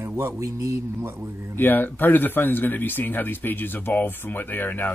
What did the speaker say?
What we need and what we're going to... Yeah, part of the fun is going to be seeing how these pages evolve from what they are now.